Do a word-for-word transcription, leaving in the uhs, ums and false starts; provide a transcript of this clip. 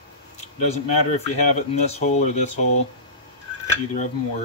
Doesn't matter if you have it in this hole or this hole, either of them work.